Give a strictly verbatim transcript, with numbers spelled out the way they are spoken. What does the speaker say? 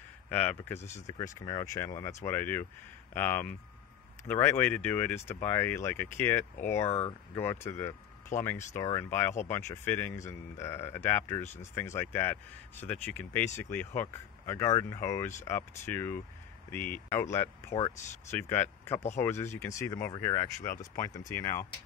uh, because this is the Chris Camero channel and that's what I do. Um, the right way to do it is to buy like a kit or go out to the plumbing store and buy a whole bunch of fittings and uh, adapters and things like that, so that you can basically hook a garden hose up to the outlet ports. So you've got a couple hoses, you can see them over here actually, I'll just point them to you now.